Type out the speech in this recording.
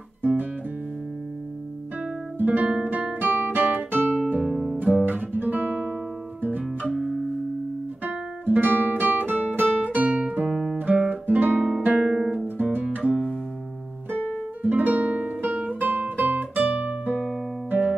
(no speech)